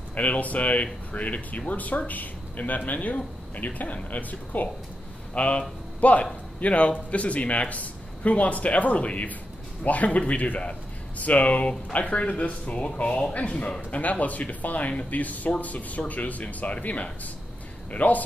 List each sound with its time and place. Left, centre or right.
0.1 s speech: left
5.3 s speech: left